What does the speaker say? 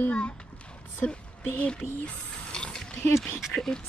It's a baby grapes.